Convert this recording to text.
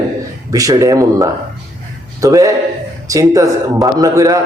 বিষয়টা এমন না। তবে চিন্তা ভাবনা কইরা।